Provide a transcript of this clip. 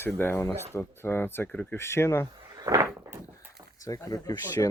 Іде у нас тут це Крюківщина. Це Крюківщина.